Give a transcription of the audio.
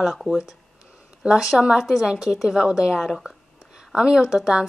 Alakult. Lassan már 12 éve oda járok. Amióta.